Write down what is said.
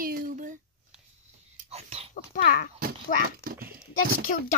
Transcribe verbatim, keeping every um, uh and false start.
Let's kill.